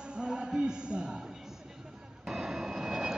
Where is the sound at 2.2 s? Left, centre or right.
Centre.